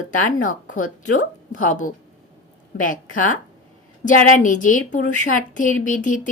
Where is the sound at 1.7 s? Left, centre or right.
Left.